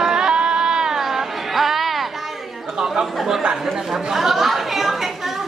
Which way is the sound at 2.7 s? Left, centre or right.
Centre.